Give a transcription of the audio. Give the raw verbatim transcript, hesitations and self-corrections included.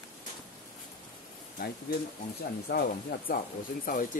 来这边往下，你稍微往下照，我先稍微。